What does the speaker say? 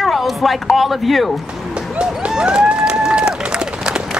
Heroes like all of you.